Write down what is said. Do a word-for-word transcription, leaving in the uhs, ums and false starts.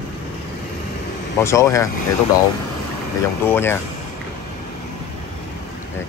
Báo số ha, thì tốc độ, thì dòng tua nha.